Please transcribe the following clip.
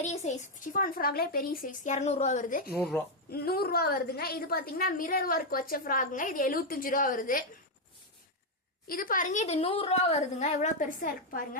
பெரிய size chiffon ஃப்ராக்லேயே பெரிய size 200 ரூபா வருது. 100 ரூபா. 100 ரூபா வருதுங்க. இது பார்த்தீங்கன்னா மிரர் ஒர்க் வச்ச ஃப்ராக்குங்க. இது 75 ரூபா வருது. இது பாருங்க, இது 100 ரூபா வருதுங்க. எவ்வளோ பெருசா இருக்கு பாருங்க.